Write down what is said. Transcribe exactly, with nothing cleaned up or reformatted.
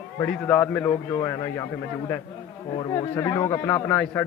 बड़ी तादाद में लोग जो है ना यहाँ पे मौजूद हैं और वो सभी लोग अपना अपना हिस्सा।